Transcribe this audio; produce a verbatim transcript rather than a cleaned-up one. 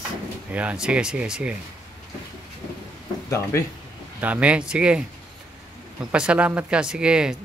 Ayan, sige, sige, sige. Dami. Dami, sige. Magpasalamat ka, sige.